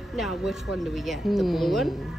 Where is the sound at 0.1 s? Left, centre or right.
Centre.